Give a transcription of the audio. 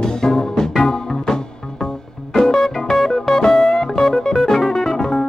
(no speech)